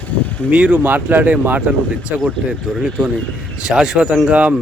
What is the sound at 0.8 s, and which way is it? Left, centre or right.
Speech, right.